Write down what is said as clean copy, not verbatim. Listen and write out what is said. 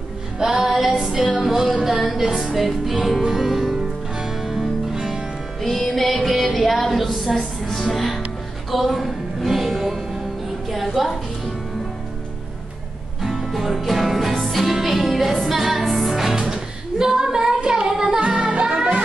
Para este amor tan despectivo. Dime qué diablos haces ya conmigo y qué hago aquí. Porque aún así pides más. No me queda nada.